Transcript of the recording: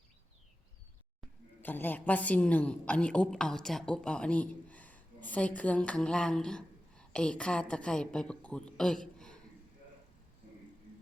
ตอนแรกว่าสินึ่ง อันนี้อบเอาจ้ะ อบเอา อันนี้ใส่เครื่องข้างล่างเด้อ ไอ้ข่าตะไคร้ใบมะกรูด เอ้ย